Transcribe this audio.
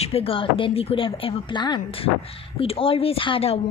Bigger than we could have ever planned. We'd always had our